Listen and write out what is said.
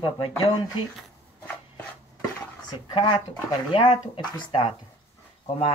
Papagghionti, siccatu, caliatu e pistatu. Comu